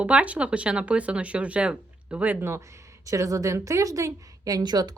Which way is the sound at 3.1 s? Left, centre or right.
Right.